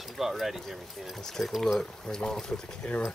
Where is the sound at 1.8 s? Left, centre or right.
Centre.